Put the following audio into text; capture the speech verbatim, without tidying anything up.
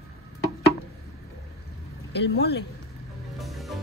El mole.